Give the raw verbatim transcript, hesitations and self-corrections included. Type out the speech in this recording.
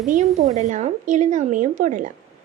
எழுதியும் போடலாம், எழுதாமையும் போடலாம்.